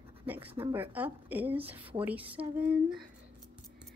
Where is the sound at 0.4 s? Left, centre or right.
Centre.